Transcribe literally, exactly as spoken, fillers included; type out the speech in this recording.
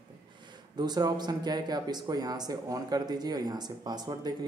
दूसरा ऑप्शन क्या है कि आप इसको यहाँ से ऑन कर दीजिए और यहाँ से पासवर्ड देख लीजिए।